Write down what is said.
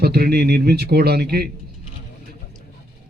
ఆసుపత్రిని నిర్మించుకోవడానికి.